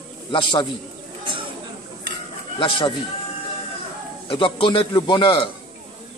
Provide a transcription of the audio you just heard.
Lâche sa vie. Lâche sa vie. Elle doit connaître le bonheur.